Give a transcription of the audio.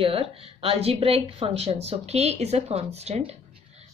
Here algebraic function, so k is a constant.